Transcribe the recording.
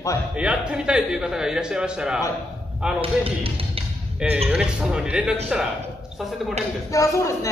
やってみたいという方がいらっしゃいましたら、ぜひ、ヨネックスさんの方に連絡したらさせてもらえるんですか？いや、そうですね。